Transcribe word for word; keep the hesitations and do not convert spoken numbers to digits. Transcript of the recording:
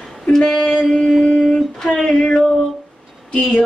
맨발로 뛰어.